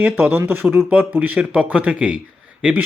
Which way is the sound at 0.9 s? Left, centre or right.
Right.